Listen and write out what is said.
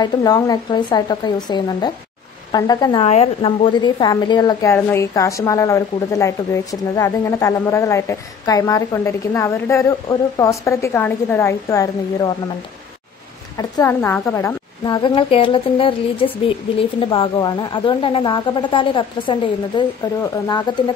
ആയിട്ടും long necklace ആയിട്ടൊക്കെ use ചെയ്യുന്നുണ്ട്. പണ്ടൊക്കെ നായർ നമ്പൂതിരി ഫാമിലികളിലൊക്കെ ആയിരുന്നു ഈ കാശുമാലകൾ അവർ കൂടുതലായിട്ട് ഉപയോഗിച്ചിരുന്നത്. അതിങ്ങനെ തലമുറകളായിട്ട് കൈമാറിക്കൊണ്ടിരിക്കുന്ന അവരുടെ ഒരു പ്രോസ്പെറിറ്റി കാണിക്കുന്ന ഒരു ഐറ്റം ആയിരുന്നു ഈ ഒരു ഓർണമെന്റ്. അടുത്തതാണ് നാഗപടം. നാഗങ്ങൾ കേരളത്തിന്റെ റിലീജിയസ് ബിലീഫിന്റെ ഭാഗമാണ്. അതുകൊണ്ട് തന്നെ നാഗപടത്താലി റെപ്രസെന്റ് ചെയ്യുന്നത് ഒരു നാഗത്തിന്റെ